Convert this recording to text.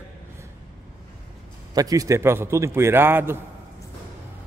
Tá aqui o step, olha só, tudo empoeirado.